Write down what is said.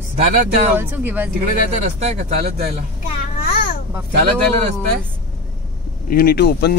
दादा, त्या also give us तिकडे जायचा रस्ता आहे का चालत जायला? चालत जायला रस्ता आहे? You need to open.